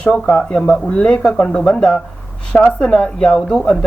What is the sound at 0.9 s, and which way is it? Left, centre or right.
Speech, centre.